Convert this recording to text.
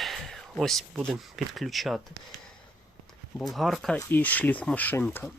Ось будемо підключати. Болгарка і шліфмашинка.